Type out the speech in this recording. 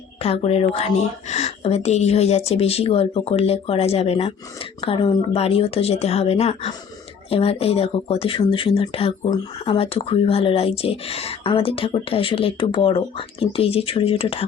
ঠাকুরের ওখানে। এবার দেরি হয়ে যাচ্ছে, বেশি গল্প করলে করা যাবে না, কারণ বাড়িও তো যেতে হবে না। এবার এই দেখো কত সুন্দর সুন্দর ঠাকুর, আমার তো খুবই ভালো লাগছে। আমাদের ঠাকুরটা আসলে একটু বড়, কিন্তু এই যে ছোটো ছোটো ঠাকুর।